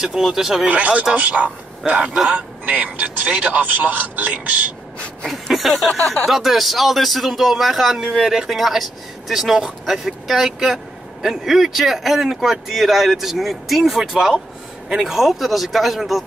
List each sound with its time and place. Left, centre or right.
0.0 s speech: centre
0.7 s speech: right
1.9 s speech: right
5.2 s speech: centre